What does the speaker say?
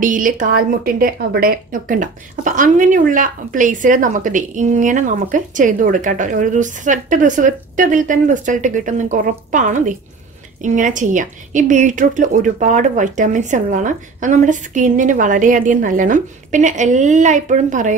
അടിയിൽ കാൽമുട്ടിന്റെ അവിടെ ഒക്കെ ഉണ്ടാവും. അപ്പം അങ്ങനെയുള്ള പ്ലേസിൽ നമുക്കിത് ഇങ്ങനെ നമുക്ക് ചെയ്തു കൊടുക്കാം കേട്ടോ. ഒരു ദിവസം ഒറ്റ ദിവസം ഒറ്റ ഇതിൽ തന്നെ റിസൾട്ട് കിട്ടും, നിങ്ങൾക്ക് ഉറപ്പാണ്. ഇത് ഇങ്ങനെ ചെയ്യാം. ഈ ബീട്രൂട്ടിൽ ഒരുപാട് വൈറ്റമിൻസ് ഉള്ളതാണ്. അത് നമ്മുടെ സ്കിന്നിന് വളരെയധികം നല്ലതാണ്. പിന്നെ എല്ലായ്പ്പോഴും.